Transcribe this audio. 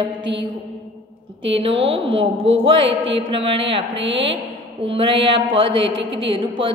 વ્યક્તિ તેનો મોભો હોય તે પ્રમાણે આપણે ઉમરૈયા પદ એટલે કે તેનું પદ.